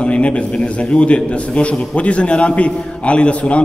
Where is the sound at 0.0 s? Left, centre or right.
Centre.